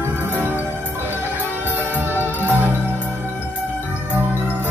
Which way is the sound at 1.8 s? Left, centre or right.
Right.